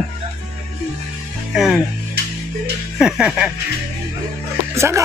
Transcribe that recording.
Ayan. Saan ka?